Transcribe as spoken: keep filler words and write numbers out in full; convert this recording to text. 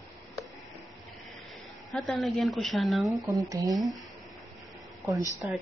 At lalagyan ko siya ng konting cornstarch.